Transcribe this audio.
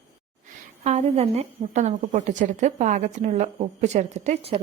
ആദ്യം തന്നെ മുട്ട നമുക്ക് പൊട്ടിച്ചെടുത്ത് പാകത്തിനുള്ള ഉപ്പ് ചേർത്തിട്ട്.